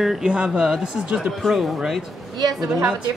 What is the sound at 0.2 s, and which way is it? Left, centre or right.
Speech, right.